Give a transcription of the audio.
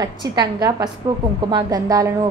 ఖచ్చితంగా పసుపు కుంకుమ గంధాలను.